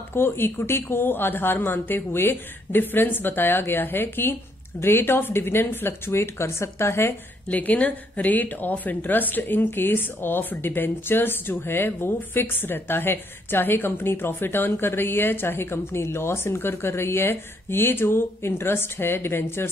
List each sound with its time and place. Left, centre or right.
0.1 s a woman's voice: left
7.4 s a woman's voice: centre